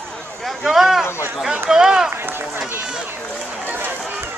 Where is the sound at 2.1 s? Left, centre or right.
Right.